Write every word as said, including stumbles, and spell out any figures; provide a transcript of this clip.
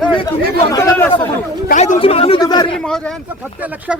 काय तुमची मागणी होती सर? महोदयांचं फक्त लक्ष.